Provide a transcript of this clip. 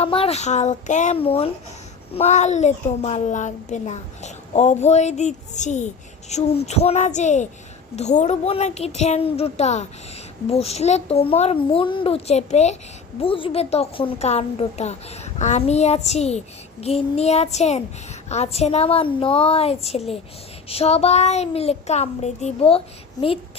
আমার হালকা এমন, মারলে তোমার লাগবে না। অভয় দিচ্ছি, শুনছ না যে, ধরবো নাকি ঠ্যাং দুটা, বসলে তোমার মুন্ডু চেপে বুঝবে তখন কাণ্ডটা। আমি আছি, গিন্নি আছেন, আছেন আমার নয় ছেলে, সবাই মিলে কামড়ে দিব মিথ্যে।